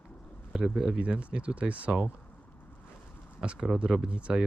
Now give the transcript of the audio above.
Ryby ewidentnie tutaj są. A skoro drobnica jest